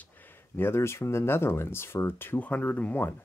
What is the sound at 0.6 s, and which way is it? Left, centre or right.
Speech, left.